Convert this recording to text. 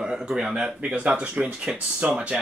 Agree on that, because Doctor Strange kicked so much ass.